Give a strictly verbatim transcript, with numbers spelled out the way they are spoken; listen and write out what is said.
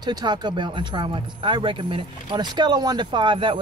to Taco Bell and try one, 'cause I recommend it. On a scale of one to five, that was